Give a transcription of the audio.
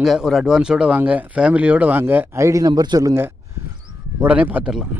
ஒரு அட்வான்ஸோடு வாங்க, ஃபேமிலியோடு வாங்க, ஐடி நம்பர் சொல்லுங்கள், உடனே பார்த்துடலாம்.